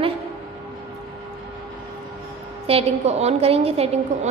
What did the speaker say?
Setting को on करेंगे। Setting को ऑन।